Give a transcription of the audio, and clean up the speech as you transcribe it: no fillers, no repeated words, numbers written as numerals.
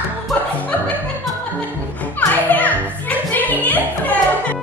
What's going on? My hips! You're digging into them!